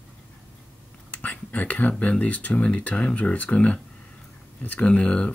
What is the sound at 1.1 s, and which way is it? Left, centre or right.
Speech, left.